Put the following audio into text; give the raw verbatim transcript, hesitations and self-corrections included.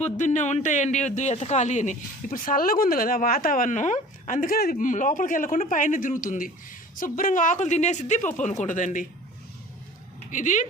పొద్దున్నే ఉంటాయండి, వద్దు ఎతకాలి అని. ఇప్పుడు చల్లగా ఉంది కదా వాతావరణం, అందుకని అది లోపలికి వెళ్ళకుండా పైన తిరుగుతుంది. శుభ్రంగా ఆకులు తినేసిద్ది, పప్పు అనుకుంటుందండి ఇది.